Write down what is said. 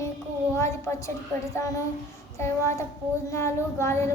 మీకు ఉగాది పచ్చడి పెడతాను. తర్వాత పూర్ణాలు, గారెలు.